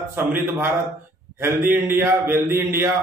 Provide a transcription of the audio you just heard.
Samriddh Bharat, healthy India, wealthy India.